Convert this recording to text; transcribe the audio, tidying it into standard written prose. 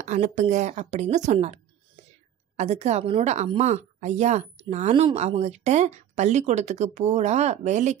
அனுப்புங்க அப்படின்னு சொன்னார். அதுக்கு அவனோட அம்மா, ஐயா, நானும் அவங்கக்கிட்ட பள்ளிக்கூடத்துக்கு போடா, வேலைக்கு.